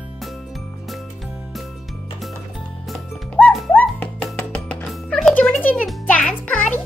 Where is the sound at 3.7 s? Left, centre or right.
Centre.